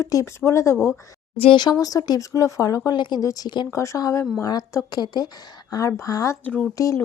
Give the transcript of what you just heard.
tips বলে দেবো, যে সমস্ত টিপসগুলো ফলো করলে কিন্তু চিকেন কষা হবে মারাত্মক খেতে, আর ভাত, রুটি,